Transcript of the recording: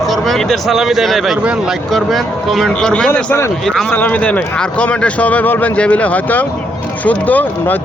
করবেন, ঈদের সালামি দেয় নাই ভাই। করবেন, লাইক করবেন, কমেন্ট করবেন। ঈদের সালামি দেয় নাই। আর কমেন্টে সবাই বলবেন যে বিলে হয়তো শুদ্ধ নয়।